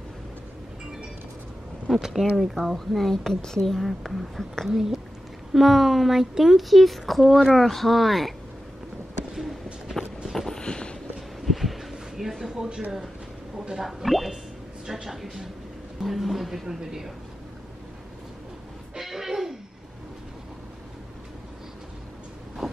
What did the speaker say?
Okay, there we go. Now you can see her perfectly. Mom, I think she's cold or hot. You have to hold it up like this. Stretch out your hand. This is a different video.